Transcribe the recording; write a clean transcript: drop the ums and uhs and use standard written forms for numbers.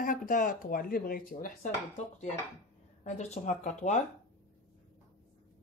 هكذا طوال اللي بغيتي على حساب الذوق ديالكم. أنا درتهم هكا طوال.